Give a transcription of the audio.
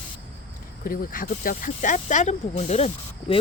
그리고 가급적 자른 부분들은.